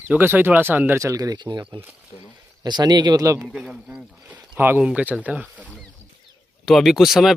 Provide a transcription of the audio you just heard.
योगेश भाई थोड़ा सा अंदर चल के देखेंगे अपन, ऐसा नहीं है कि मतलब हाँ घूम के चलते हैं। तो अभी कुछ समय।